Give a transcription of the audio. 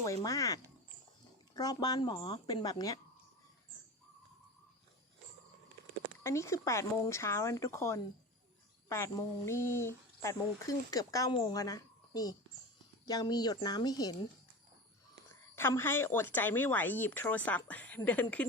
วยมาก รอบบ้านหมอเป็นแบบเนี้ย อันนี้คือ8 โมงเช้าแล้วนะทุกคน8 โมงนี่8 โมงครึ่งเกือบ9 โมงแล้วนะ นี่ ยังมีหยดน้ำไม่เห็น ทำให้อดใจไม่ไหวหยิบโทรศัพท์ เดินขึ้น